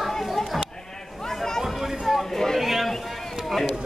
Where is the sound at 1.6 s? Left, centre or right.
Centre.